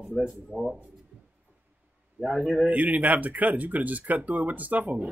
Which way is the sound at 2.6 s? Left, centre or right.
Right.